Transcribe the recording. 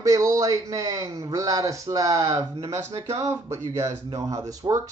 Bay Lightning, Vladislav Namestnikov, but you guys know how this works.